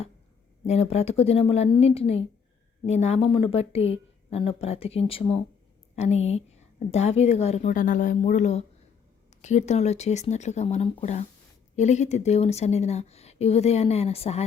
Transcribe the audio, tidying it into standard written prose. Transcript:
నేను బ్రతుకు దినములన్నింటినీ నీ నామమును బట్టి నన్ను బ్రతికించుము అని దావీదు గారు 143లో కీర్తనలో చేసినట్లుగా మనం కూడా ఎలుగెత్తి దేవుని సన్నిధిన ఈ ఉదయాన్నే ఆయన సహాయం.